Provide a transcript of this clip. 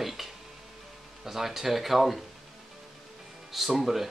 As I take on somebody.